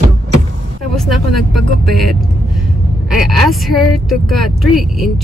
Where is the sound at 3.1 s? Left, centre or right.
Centre.